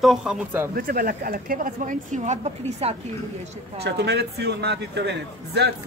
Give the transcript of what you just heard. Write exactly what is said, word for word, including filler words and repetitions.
תוך המוצב. בעצם על הקבר עצמו אין ציון, רק בכניסה כאילו יש את ה... כשאת אומרת ציון, מה את מתכוונת? זה.